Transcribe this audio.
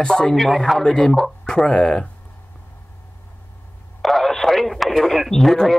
Addressing Muhammad in prayer? Sorry? Wouldn't